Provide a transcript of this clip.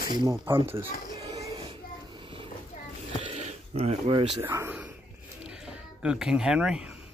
A few more punters. Right, where is it? Good King Henry.